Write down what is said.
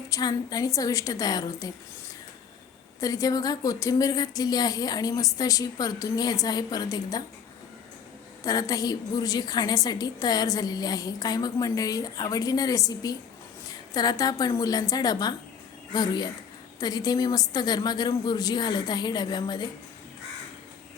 छान आणि चविष्ट तयार होते. तर इथे बघा, कोथिंबीर घातलेली आहे आणि मस्त अशी परतून घ्यायचं आहे परत एकदा. तर आता ही भुर्जी खाण्यासाठी तयार झालेली आहे. काय मग मंडळी, आवडली ना रेसिपी? तर आता आपण मुलांचा डबा भरूयात. तर इथे मी मस्त गरमागरम भुर्जी घालत आहे डब्यामध्ये.